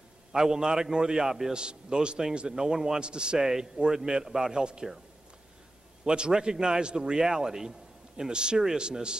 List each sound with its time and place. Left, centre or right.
0.3 s a man's voice: centre
1.2 s a man's voice: centre
1.5 s a man's voice: right
3.3 s a man's voice: centre
6.0 s a man's voice: right